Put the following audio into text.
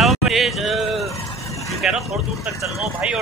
तेज। मैं कह रहा हूँ थोड़ी दूर तक चल रहा हूँ भाई।